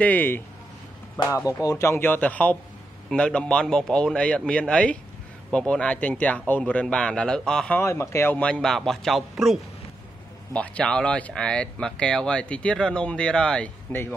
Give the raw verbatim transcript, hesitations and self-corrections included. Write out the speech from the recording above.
ទេបាទបងប្អូនចង់យកទៅហូបនៅតំបន់បងប្អូនអីអត់មានអីបងប្អូនអាចទិញផ្ទះអូនបរិនបានឥឡូវអស់ហើយមួយកែវមិញបាទបោះចោលព្រុសបោះចោលហើយឆ្អែតមួយកែវហើយទីទៀតរនំទៀតហើយនេះ។